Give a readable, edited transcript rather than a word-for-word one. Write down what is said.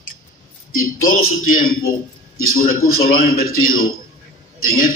Y todo su tiempo y sus recursos lo han invertido en este.